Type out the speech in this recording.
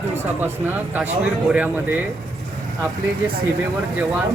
दिवसापासनं काश्मीर खोऱ्यामध्ये आपले जे सीमेवर जवान.